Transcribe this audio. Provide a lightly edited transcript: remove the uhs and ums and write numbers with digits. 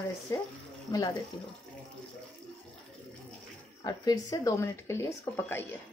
और इसे मिला देती हूँ और फिर से 2 मिनट के लिए इसको पकाइए।